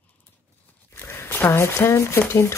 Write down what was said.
5, 10, 15,